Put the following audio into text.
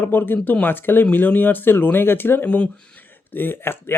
তারপর কিন্তু মাঝখানে মিলিয়নিয়ার্সের লোনে গেছিলেন এবং।